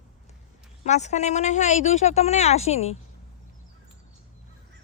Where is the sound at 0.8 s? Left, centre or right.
Left.